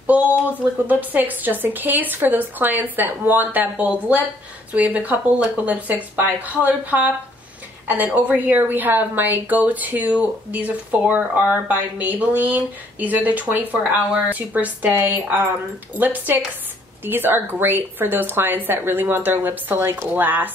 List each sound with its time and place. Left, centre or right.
0.0 s a sound: centre
0.8 s a woman's voice: right
6.1 s a woman's voice: centre